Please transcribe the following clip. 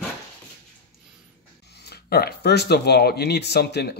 All right, first of all, you need something